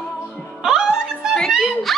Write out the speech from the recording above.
Oh, it's freaking.